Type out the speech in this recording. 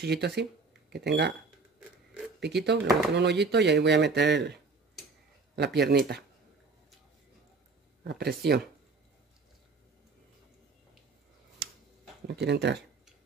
Cuchillito así, que tenga piquito, le voy a hacer un hoyito y ahí voy a meter la piernita a presión. No quiere entrar.